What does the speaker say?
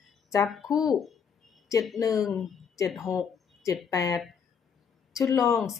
จับคู่ 71 76 78 ชุดรอง